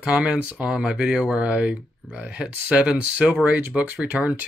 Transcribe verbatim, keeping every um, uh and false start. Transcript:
Comments on my video where I had seven Silver Age books returned.